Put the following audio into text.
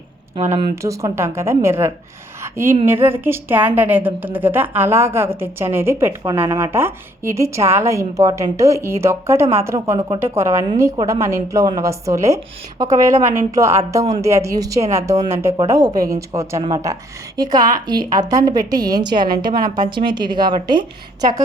మనం చూసుకుంటాం కదా మిర్రర్, ఈ మిర్రర్కి స్టాండ్ అనేది ఉంటుంది కదా, అలాగా తెచ్చి అనేది పెట్టుకోండి అనమాట. ఇది చాలా ఇంపార్టెంట్. ఇదొక్కటి మాత్రం కొనుక్కుంటే కొరవన్నీ కూడా మన ఇంట్లో ఉన్న వస్తువులే. ఒకవేళ మన ఇంట్లో అద్దం ఉంది, అది యూజ్ చేయని అద్దం ఉందంటే కూడా ఉపయోగించుకోవచ్చు అనమాట. ఇక ఈ అద్దాన్ని పెట్టి ఏం చేయాలంటే, మనం పంచమి తిథి కాబట్టి చక్కగా.